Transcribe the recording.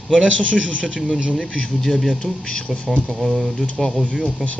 Voilà, sur ce, je vous souhaite une bonne journée, puis je vous dis à bientôt, puis je referai encore 2-3 revues encore sur